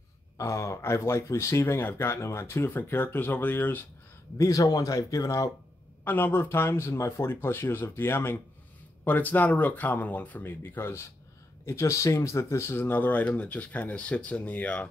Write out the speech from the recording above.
I've liked receiving. I've gotten them on two different characters over the years. These are ones I've given out a number of times in my 40 plus years of DMing, but it's not a real common one for me because it just seems that this is another item that just kind of sits in the